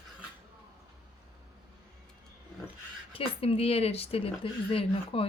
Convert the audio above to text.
Kestim diğer erişteleri de üzerine koydum.